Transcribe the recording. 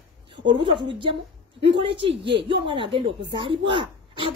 Olubuto tuluggyemu? Nkole ki ye? Ye omwana agenda okuzaalibwa.